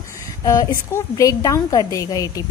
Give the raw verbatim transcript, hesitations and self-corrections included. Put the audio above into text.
इसको break down कर देगा A T P.